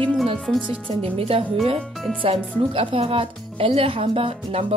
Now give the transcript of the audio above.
750 cm Höhe in seinem Flugapparat Elle Humber No.